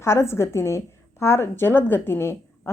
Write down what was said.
फारच गतीने, फार जलद गतीने.